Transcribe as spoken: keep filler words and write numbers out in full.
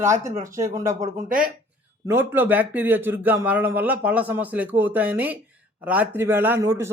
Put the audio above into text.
రాత్రి బ్రష్ చేయకుండా పడుకుంటే నోట్లో బ్యాక్టీరియా చురుగ్గా మారడం వల్ల పళ్ళ సమస్యలు ఎక్కువ అవుతాయని, రాత్రి వేళ నోటి.